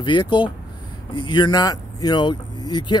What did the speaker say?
Vehicle, you're not, you know, you can't.